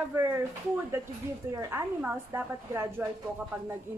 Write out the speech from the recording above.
Whatever food that you give to your animals, dapat gradual po kapag nag